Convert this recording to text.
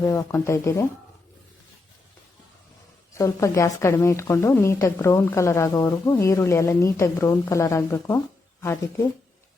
ಹಾಕ್ಕೊತಾ ಇದ್ದೀರಿ. ಸ್ವಲ್ಪ ಗ್ಯಾಸ್ ಕಡಿಮೆ ಇಟ್ಕೊಂಡು ನೀಟಾಗಿ ಬ್ರೌನ್ ಕಲರ್ ಆಗೋವರೆಗೂ, ಈರುಳ್ಳಿ ಎಲ್ಲ ನೀಟಾಗಿ ಬ್ರೌನ್ ಕಲರ್ ಆಗಬೇಕು, ಆ ರೀತಿ.